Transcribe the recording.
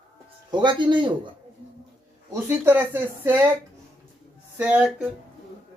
होगा कि नहीं होगा? उसी तरह से सेक।